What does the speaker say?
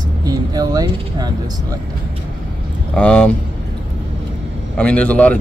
In LA and Selecta? I mean, there's a lot of